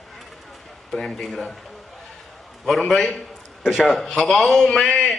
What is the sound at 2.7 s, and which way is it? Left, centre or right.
A man's voice, centre.